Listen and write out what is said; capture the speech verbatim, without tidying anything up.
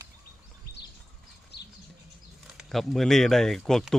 ครับมื้อนี้ได้กวกตุ